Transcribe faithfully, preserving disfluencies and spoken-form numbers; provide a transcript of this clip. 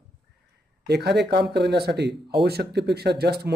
एखादे काम करण्यासाठी आवश्यकतेपेक्षा जास्त.